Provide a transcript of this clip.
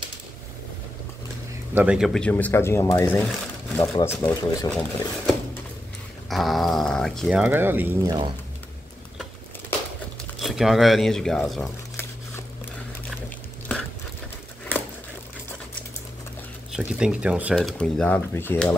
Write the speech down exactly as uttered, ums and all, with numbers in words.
Ainda bem que eu pedi uma escadinha a mais, hein? Da próxima, da última vez que eu comprei. Ah, aqui é uma gaiolinha, ó. Isso aqui é uma gaiolinha de gás, ó. Isso aqui tem que ter um certo cuidado, porque ela